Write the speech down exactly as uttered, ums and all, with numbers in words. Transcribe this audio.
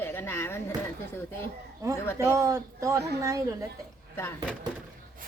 ตกกันหนามันนั่นซื่อๆติ หรือว่า จอจอทางในโดนแล้วแต่ จ้า